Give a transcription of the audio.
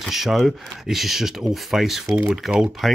To show. This is just all face forward gold paint.